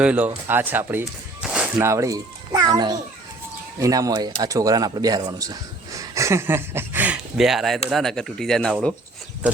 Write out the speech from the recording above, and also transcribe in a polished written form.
જોઈ લો, આ છે આપણી નાવડી અને એનામાં આ છોકરાને આપણે બેહારવાનું છે. બે હારાય તો ના, નકર તૂટી જાય નાવડું. તો.